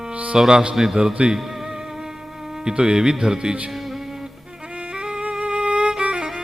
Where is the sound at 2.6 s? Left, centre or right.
Right.